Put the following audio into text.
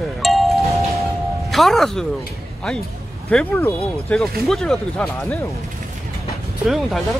달았어요. 아니, 배불러. 제가 군것질 같은 거 잘 안 해요. 저 형은 달달한.